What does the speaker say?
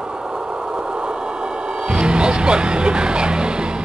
Als span.